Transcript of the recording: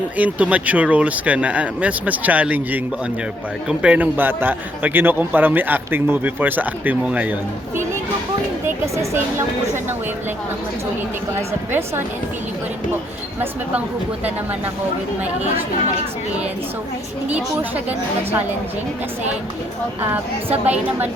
Into mature roles ka na, mas challenging ba on your part? Compare ng bata, pag kinukumpara mo yung acting mo before sa acting mo ngayon? Feeling ko po hindi kasi same lang po siya ng wavelength ng maturity ko as a person and feeling ko rin po mas may panghugutan naman ako with my age, with my experience. So, hindi po siya ganun ka-challenging kasi sabay naman.